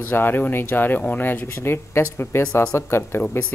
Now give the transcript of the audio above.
जा रहे हो नहीं जा रहे हो, ऑनलाइन एजुकेशन के लिए टेस्ट प्रिपेयर साथ साथ करते रहो।